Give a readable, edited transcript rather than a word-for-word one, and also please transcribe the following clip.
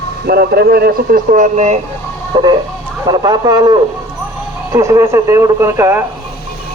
మన ప్రభు అయిన యేసుక్రీస్తు వారిని సరే మన పాపాలు తీసివేసే దేవుడు కనుక.